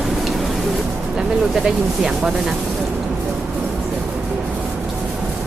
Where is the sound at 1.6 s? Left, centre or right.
Centre.